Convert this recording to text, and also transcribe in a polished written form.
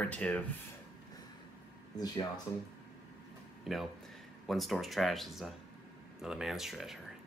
Isn't she awesome? You know, one store's trash is another man's treasure.